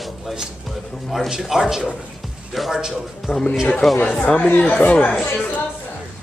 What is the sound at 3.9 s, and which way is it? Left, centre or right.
Speech, left.